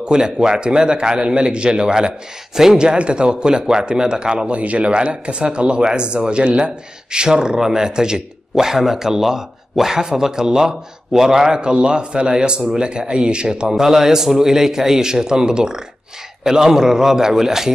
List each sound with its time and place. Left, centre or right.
0.0 s a man's voice: centre
2.8 s a man's voice: right
4.6 s a man's voice: right; by 17.7 s centre